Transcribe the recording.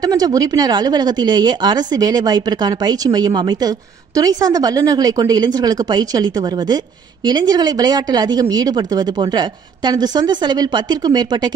சட்டமன்ற உறுப்பினர் அலுவலகத்திலேயே அரசு வேலைவாய்ப்பிற்கான பயிற்சி மையம் அமைத்து துறை சார்ந்த வல்லுநர்களை கொண்டு இளைஞர்களுக்கு பயிற்சி அளித்து வருவது, இளைஞர்களை விளையாட்டில் அதிகம் ஈடுபடுத்துவது போன்ற தனது சொந்த செலவில் 10க்கும் மேற்பட்ட.